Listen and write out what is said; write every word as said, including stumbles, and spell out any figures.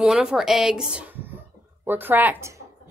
One of her eggs were cracked.